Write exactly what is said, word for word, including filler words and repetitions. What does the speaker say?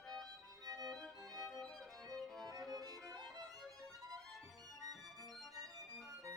(no speech)